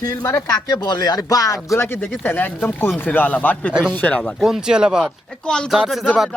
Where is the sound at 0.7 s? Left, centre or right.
Left.